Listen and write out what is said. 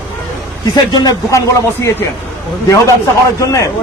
কিসের জন্য দোকানগুলো বসিয়েছেন? দেহ ব্যবসা করার জন্য?